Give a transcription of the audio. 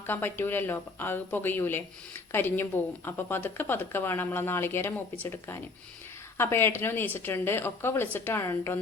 പറ്റൂലല്ലോ, അത് പുകയൂലേ, കരിഞ്ഞും പോവും. അപ്പോൾ പതുക്കെ പതുക്കെ വേണം നമ്മളെ നാളികേരം മൂപ്പിച്ചെടുക്കാൻ. അപ്പോൾ ഏട്ടനും നീച്ചിട്ടുണ്ട്, ഒക്കെ വിളിച്ചിട്ടാണ് കേട്ടോ.